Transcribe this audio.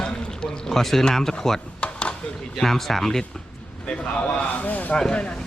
ขอซื้อน้ำสักขวด น้ำ3 ลิตร ได้ข่าวว่า